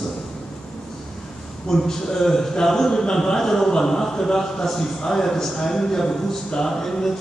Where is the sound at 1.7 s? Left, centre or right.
Centre.